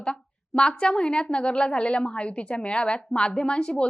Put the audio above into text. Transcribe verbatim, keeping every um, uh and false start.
होता. मागच्या महिन्यात नगरला झालेल्या महायुतीच्या मेळाव्यात माध्यमांशी बोल.